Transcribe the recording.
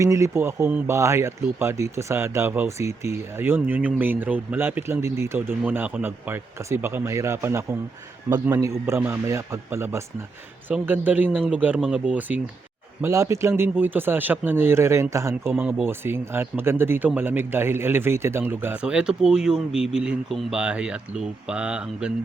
Binili po akong bahay at lupa dito sa Davao City. Ayun, yun yung main road. Malapit lang din dito. Doon muna ako nagpark kasi baka mahirapan akong magmaniobra mamaya pagpalabas na. So ang ganda rin ng lugar, mga bossing. Malapit lang din po ito sa shop na nirerentahan ko, mga bossing, at maganda dito, malamig dahil elevated ang lugar. So ito po yung bibilhin kong bahay at lupa. Ang ganda.